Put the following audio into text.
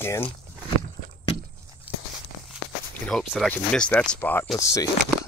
In hopes that I can miss that spot. Let's see.